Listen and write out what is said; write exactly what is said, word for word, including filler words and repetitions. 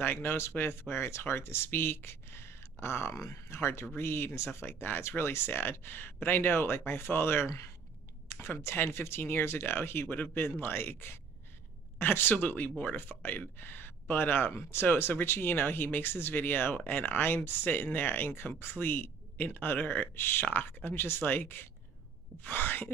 Diagnosed with, where it's hard to speak, um, hard to read and stuff like that. It's really sad. But I know, like, my father from ten, fifteen years ago, he would have been like absolutely mortified. But um, so, so Richie, you know, he makes his video and I'm sitting there in complete and utter shock. I'm just like, what?